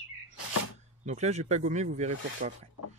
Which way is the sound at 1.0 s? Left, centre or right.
Centre.